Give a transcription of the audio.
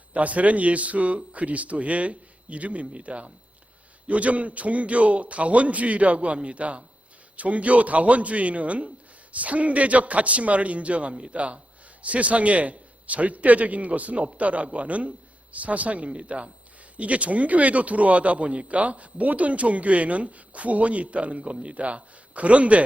나사렛 예수 그리스도의 이름입니다. 요즘 종교 다원주의라고 합니다. 종교 다원주의는 상대적 가치만을 인정합니다. 세상에 절대적인 것은 없다라고 하는 사상입니다. 이게 종교에도 들어와다 보니까 모든 종교에는 구원이 있다는 겁니다. 그런데